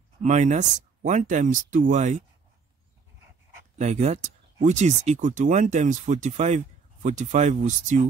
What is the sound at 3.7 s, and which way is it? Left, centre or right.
Speech, right.